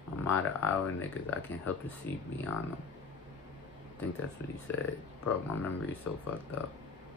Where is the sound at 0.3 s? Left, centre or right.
Centre.